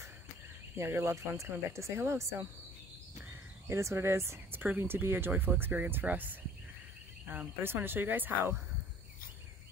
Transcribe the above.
You know, your loved ones coming back to say hello. So it is what it is. It's proving to be a joyful experience for us. But I just wanted to show you guys how